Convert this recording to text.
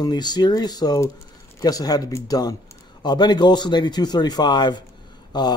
In the series, so I guess it had to be done. Benny Golson, 82-35.